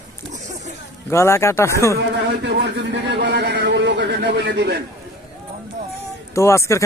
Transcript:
গলা কাটা। হইতে পশ্চিম দিকে গলা কাটার লোকেশনটা বলে দিবেন। তো আজকের।